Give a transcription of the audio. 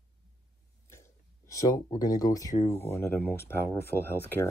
So we're going to go through one of the most powerful healthcare